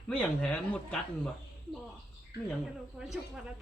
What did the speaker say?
ไม่อย่างแท้หมดกัดมันบ่ บ่ ไม่อย่าง กระดูกมันจุกมาแล้ว.